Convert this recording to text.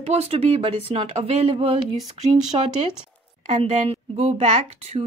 Supposed to be, but it's not available. You screenshot it and then go back to